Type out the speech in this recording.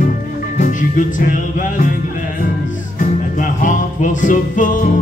She could tell by the glance that my heart was so full.